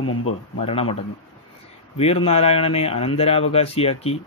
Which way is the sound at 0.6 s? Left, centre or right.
Centre.